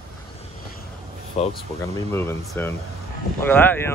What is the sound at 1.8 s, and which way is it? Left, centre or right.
Speech, centre.